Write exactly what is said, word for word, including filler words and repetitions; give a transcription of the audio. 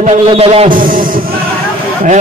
Ang lumabas.